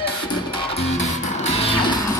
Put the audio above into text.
(no speech)